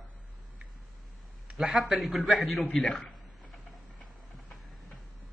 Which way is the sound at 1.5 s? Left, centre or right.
Centre.